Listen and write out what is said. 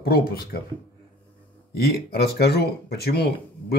пропусков. И расскажу, почему был.